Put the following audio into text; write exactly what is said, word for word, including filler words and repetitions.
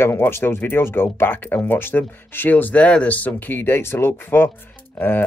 Haven't watched those videos, go back and watch them. Shields there, there's some key dates to look for. Uh,